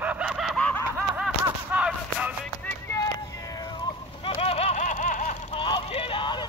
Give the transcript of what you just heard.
I'm coming to get you! I'll get out of